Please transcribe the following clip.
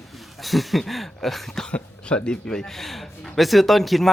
เออสวัสดีปีใหม่ไปซื้อต้นคริสต์มาส